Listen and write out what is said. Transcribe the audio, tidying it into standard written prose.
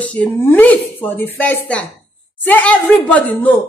Edochie meet for the first time. Say everybody know.